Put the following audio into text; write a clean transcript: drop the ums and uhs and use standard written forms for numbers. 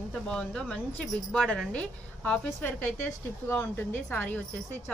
ఎంత బాగుందో, మంచి బిగ్ బార్డర్ అండి. ఆఫీస్ వేర్కి అయితే స్టిఫ్గా ఉంటుంది సారీ వచ్చేసి.